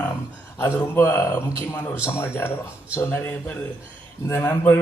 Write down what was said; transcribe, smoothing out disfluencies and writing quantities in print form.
அது ரொம்ப முக்கியமான ஒரு சமாச்சாரம். ஸோ நிறைய பேர் இந்த நண்பர்கள்.